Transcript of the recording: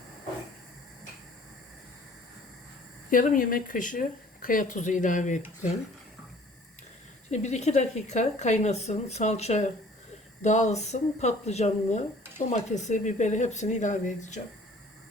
Yarım yemek kaşığı kaya tuzu ilave ettim. Şimdi 1-2 dakika kaynasın, salça dağılsın, patlıcanlı, domatesi, biberi hepsini ilave edeceğim.